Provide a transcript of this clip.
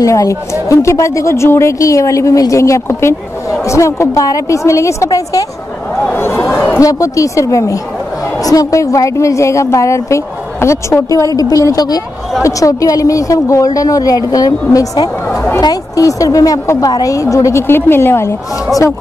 मिलने वाली। इनके पास देखो जूड़े की ये वाली भी मिल जाएंगी आपको पिन। इसमें आपको 12 पीस मिलेंगे। इसका प्राइस क्या है? ये आपको 30 रुपये में। इसमें आपको एक वाइट मिल जाएगा 12 रुपये। अगर छोटी वाली डिब्बी लेना चाहोगे तो छोटी वाली में जिसमें गोल्डन और red colour mix है। प्राइस 30 रुपये में आपको 12 ही जोड़े की क्लिप मिलने वाली है। इसमें आपको।